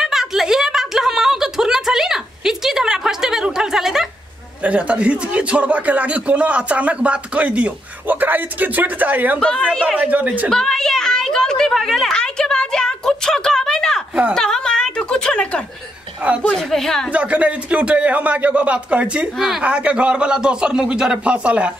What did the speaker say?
बात ले, इहे बात ले हम अहूँ के थुरना छली ना, हिचकी त हमरा फर्स्ट बेर उठल छलै त। अरे त हिचकी छोड़बा के लागी कोनो अचानक बात कहि दियो, ओकरा हिचकी छूट जाए। हम त से दवाई जनै छली। बाबा ये आइ गलती भ गेलै, आइ के बाद जे अहाँ कुछो कहबै ना त हम अहाँ के कुछो नै करबै, बुझबै। हां जखने हिचकी उठे हम अहाँके एगो बात कहै छी, अहाँके घर वाला दोसर मुगी जरे फसल है।